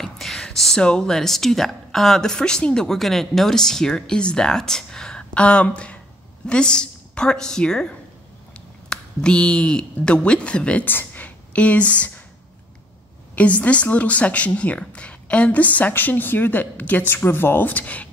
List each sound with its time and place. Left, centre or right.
0.0 s a woman's voice: centre
13.4 s a woman's voice: centre